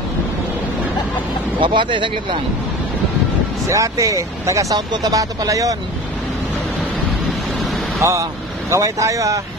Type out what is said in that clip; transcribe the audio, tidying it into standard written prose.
Opo ate, saglit lang. Si ate, taga South Cotabato pala yon. Oh, kaway tayo ha.